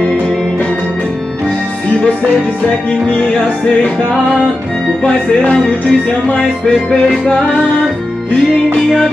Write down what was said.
Se você disser que me aceita, vai ser a notícia mais perfeita que em minha